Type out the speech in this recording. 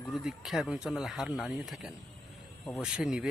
গুরু দীক্ষা এবং চন্ডাল হার না নিয়ে থাকেন, অবশ্যই নিবে।